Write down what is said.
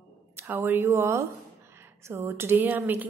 How are you all? So today I'm making